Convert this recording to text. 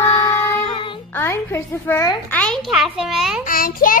I'm Christopher. I'm Catherine. I'm Kirsty.